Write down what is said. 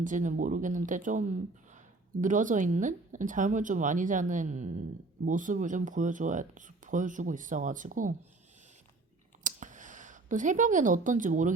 모르겠는데 좀 늘어져 있는 잠을 좀 많이 자는 모습을 좀 보여주고 있어가지고 또 새벽에는 어떤지 모르겠.